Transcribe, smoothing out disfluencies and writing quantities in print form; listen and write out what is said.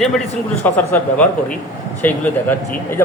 যে মেডিসিনগুলো সচরাচর ব্যবহার করি সেইগুলো দেখাচ্ছি। এই যে।